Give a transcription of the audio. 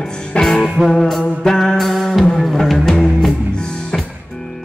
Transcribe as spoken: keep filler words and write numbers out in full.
Fell down on my knees.